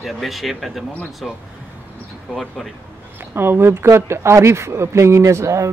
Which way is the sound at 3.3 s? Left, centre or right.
Right.